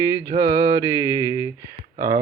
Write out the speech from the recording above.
ঝরে।